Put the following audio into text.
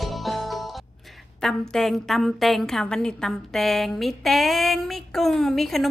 ตำแตง ตำแตงค่ะ วันนี้ตำแตง มีแตง มีกุ้ง มีขนม